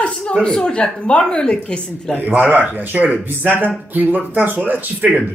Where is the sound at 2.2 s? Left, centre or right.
Right.